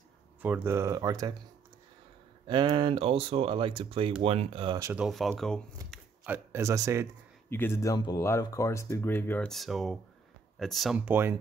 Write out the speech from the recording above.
for the archetype. And also I like to play one Shaddoll Falco. As I said, you get to dump a lot of cards to the graveyard, so at some point